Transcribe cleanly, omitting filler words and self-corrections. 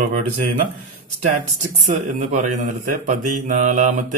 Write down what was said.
Provide ചെയ്യുന്ന statistics എന്ന് പറയുന്നതിലത്തെ 14-ാമത്തെ.